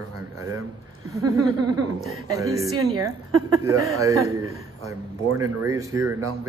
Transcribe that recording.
I am. And he's senior. Yeah, I'm born and raised here in Ambae.